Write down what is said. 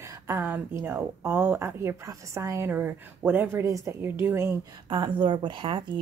You know, all out here prophesying or whatever it is that you're doing, Lord would have you.